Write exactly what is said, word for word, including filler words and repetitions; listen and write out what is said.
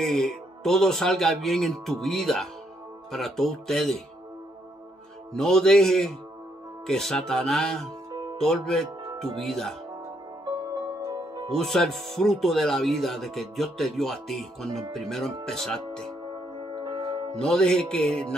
Que todo salga bien en tu vida para todos ustedes. No deje que Satanás torbe tu vida. Usa el fruto de la vida de que Dios te dio a ti cuando primero empezaste. No deje que